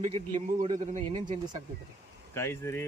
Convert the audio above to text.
Kit ಲಿಂಬು ಹೊಡಿಯೋದ್ರಿಂದ ಏನೇನು changes ಆಗ್ತೈತೆ ರೀ? ಕಾಯಿ ಸರಿ.